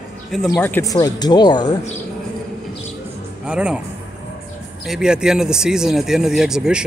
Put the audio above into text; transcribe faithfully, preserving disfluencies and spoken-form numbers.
In the market for a door. I don't know. Maybe at the end of the season, at the end of the exhibition.